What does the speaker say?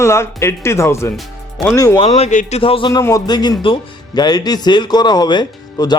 1,80,000, only 1,80,000-এর মধ্যে কিন্তু গাড়িটি সেল করা হবে। তো।